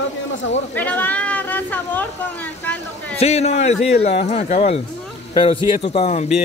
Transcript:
Tiene más sabor. Pero va a agarrar sabor con el caldo que... Sí, no, sí, ajá, cabal. Pero sí, estos estaban bien.